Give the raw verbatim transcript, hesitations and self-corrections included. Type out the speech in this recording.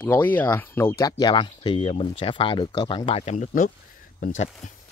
Gói nô chát gia băng thì mình sẽ pha được cỡ khoảng ba trăm lít nước mình xịt.